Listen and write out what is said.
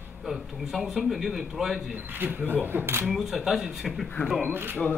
야, 동상우 선배 니들 들어와야지. 그리고 직무차 다시.